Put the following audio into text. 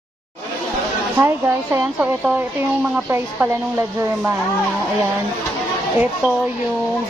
Hi guys, ayan. So ito yung mga price pala nung La Germania. Ayan. Ito yung